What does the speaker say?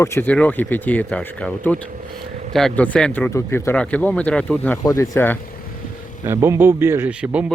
Чотирьох і п'ятиэтажка. Отут, так, до центру тут 1,5 кілометра, тут знаходиться бомбоубіжище.